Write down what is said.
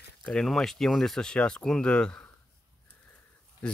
Care nu mai știe unde să-și ascundă.